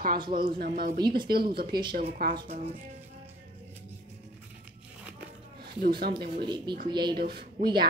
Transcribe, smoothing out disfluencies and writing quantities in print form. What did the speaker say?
Crossroads no more, but you can still lose a picture of a crossroads. Do something with it. Be creative. We got